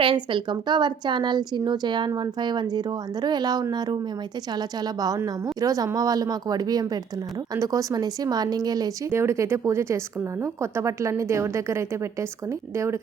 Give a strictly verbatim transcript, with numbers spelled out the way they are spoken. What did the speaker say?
Friends, welcome to our channel Chinnu Chayan one five one zero. అందరూ ఎలా ఉన్నారు? మేమైతే చాలా చాలా బాగున్నాము. ఈరోజు అమ్మ వాళ్ళు మాకు వడిబియ్యం పెడుతున్నారు. అందుకోసం అనేసి మార్నింగే లేచి దేవుడికైతే పూజ చేసుకున్నాను. కొత్త బట్టలన్నీ దేవుడి దగ్గర అయితే పెట్టేసుకుని దేవుడికి.